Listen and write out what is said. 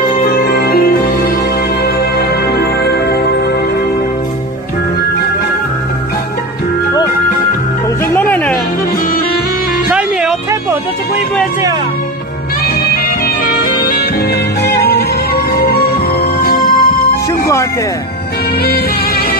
동생 노래네. 사임이 옆에 어쩌고 입어야지. 친구한테.